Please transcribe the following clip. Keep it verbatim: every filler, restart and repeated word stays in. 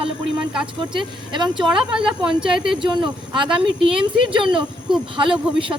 ভালো পরিমাণ কাজ করছে এবং চড়াপাল্লা পঞ্চায়েতের জন্য আগামী টিএমসির জন্য খুব ভালো ভবিষ্যৎ।